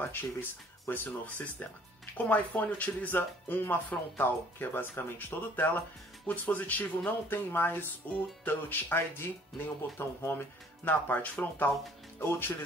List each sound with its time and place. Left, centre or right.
0.0 s speech: left
6.2 s speech: left